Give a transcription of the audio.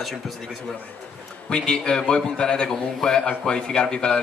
Champions League sicuramente. Quindi voi punterete comunque a qualificarvi per la